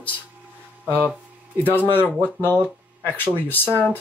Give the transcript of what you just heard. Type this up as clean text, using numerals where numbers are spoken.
It doesn't matter what note actually you send.